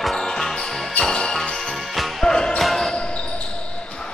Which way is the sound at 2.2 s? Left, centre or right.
Centre.